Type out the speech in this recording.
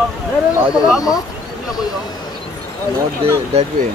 Not that way.